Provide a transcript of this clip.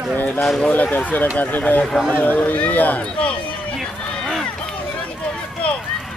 Se largó la tercera carrera de jornada de hoy día.